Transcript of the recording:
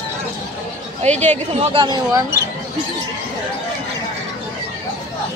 Ay, Jay, gusto mo gummy worm?